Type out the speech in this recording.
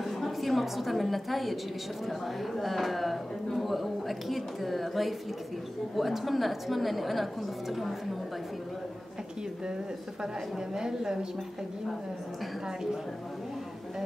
وكثير مبسوطة من النتائج اللي شفتها، وأكيد ضايف لي كثير، وأتمنى أني أنا أكون ضفت لهم مثل ما هم ضايفين لي. أكيد سفراء الجمال مش محتاجين تعريف.